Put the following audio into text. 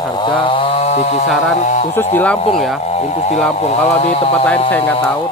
Harga di kisaran khusus di Lampung ya, khusus di Lampung. Kalau di tempat lain saya nggak tahu.